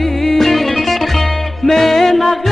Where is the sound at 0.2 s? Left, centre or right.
Centre.